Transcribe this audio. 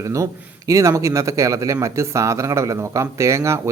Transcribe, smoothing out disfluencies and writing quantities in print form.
ഇനി നമുക്ക് ഇന്നത്തെ കേരളത്തിലെ മറ്റ് സാധനങ്ങളുടെ വില നോക്കാം. തേങ്ങ.